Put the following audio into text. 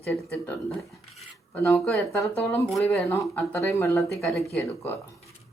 എടുത്തിട്ടുണ്ട്. അപ്പോൾ നമുക്ക് എത്രത്തോളം പുളി വേണോ അത്രയും വെള്ളത്തിൽ കലക്കിയെടുക്കുക.